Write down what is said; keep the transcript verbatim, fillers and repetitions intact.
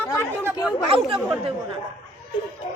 একদম কেউ কাউকে ভোট দেবো না।